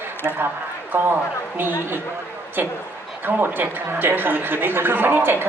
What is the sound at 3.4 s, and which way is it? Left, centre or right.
A man's voice, right.